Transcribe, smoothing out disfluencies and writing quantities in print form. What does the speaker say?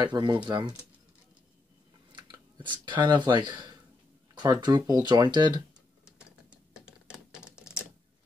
Remove them. It's kind of like quadruple jointed.